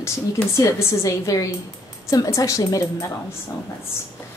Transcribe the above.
You can see that this is a very, it's actually made of metal, so that's